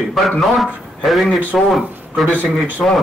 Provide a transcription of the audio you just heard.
But not having its own, producing its own.